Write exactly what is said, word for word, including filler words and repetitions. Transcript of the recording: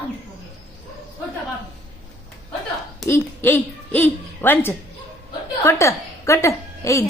ఏయ్ ఏయ్ ఏయ్, వంచు, కొట్టు కొట్టు, ఏయ్.